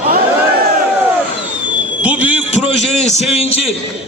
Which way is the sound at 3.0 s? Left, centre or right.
Left.